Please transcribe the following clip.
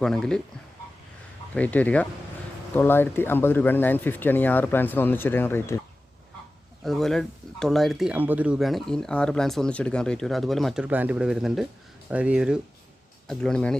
ആണെങ്കിൽ റേറ്റ് വരിക 950 രൂപയാണ്. 950 ആണ് ഈ 6 പ്ലാന്റ്സിന് ഒന്നിച്ചെടുക്കാൻ റേറ്റ്. അതുപോലെ 950 രൂപയാണ് ഈ 6 പ്ലാന്റ്സ് ഒന്നിച്ചെടുക്കാൻ റേറ്റ് വരിക. അതുപോലെ മറ്റൊരു പ്ലാന്റ് ഇവിടെ വരുന്നുണ്ട്. അതായത് ഈ ഒരു അഗ്ലോണിമയാണ്.